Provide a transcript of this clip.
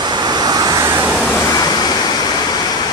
(no speech)